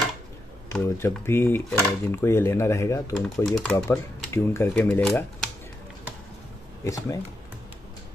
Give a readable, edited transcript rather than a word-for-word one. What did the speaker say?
तो जब भी जिनको ये लेना रहेगा तो उनको ये प्रॉपर ट्यून करके मिलेगा। इसमें।